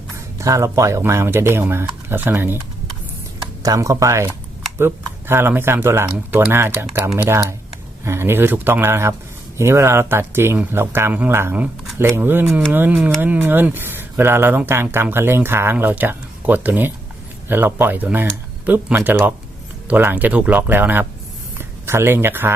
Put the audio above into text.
ถ้าเราปล่อยออกมามันจะเด้งออกมา ลักษณะนี้ กำเข้าไปปุ๊บถ้าเราไม่กำตัวหลังตัวหน้าจะกำไม่ได้ นี่คือถูกต้องแล้วนะครับ ทีนี้เวลาเราตัดจริง เรากำข้างหลังเร่งเงินเงินเงินเงิน เวลาเราต้องการกำคันเร่งค้าง เราจะกดตัวนี้ แล้วเราปล่อยตัวหน้าปุ๊บมันจะล็อกตัวหลังจะถูกล็อกแล้วนะครับ คันเร่งจะค้าง